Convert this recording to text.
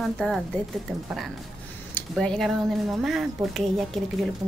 Levantada desde temprano. Voy a llegar a donde mi mamá porque ella quiere que yo le ponga.